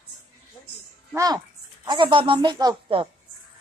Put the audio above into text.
No. I gotta buy my meatloaf stuff.